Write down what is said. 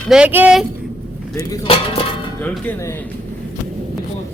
4개. 4개 성공? 10개네.